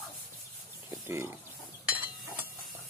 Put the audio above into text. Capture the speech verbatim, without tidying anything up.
Jadi.